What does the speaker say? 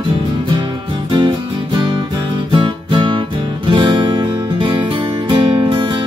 (no speech)